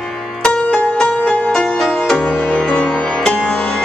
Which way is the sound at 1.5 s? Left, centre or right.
Left.